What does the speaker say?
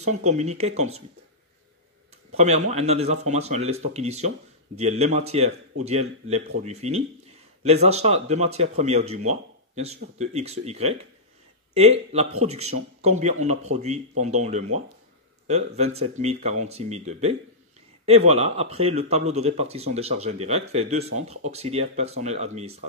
Sont communiquées comme suit. Premièrement, on a des informations sur les stocks initiaux, ديال les matières ou ديال les produits finis, les achats de matières premières du mois, bien sûr, de X, Y, et la production, combien on a produit pendant le mois, 27 000, 46 000 de B. Et voilà, après le tableau de répartition des charges indirectes fait deux centres, auxiliaires, personnel administratif.